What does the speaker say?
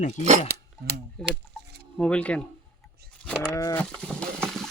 নাকি এটা? এটা মোবাইল কেন?